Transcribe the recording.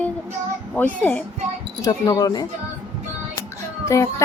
হইছে যত্ন করনে। তো একটা।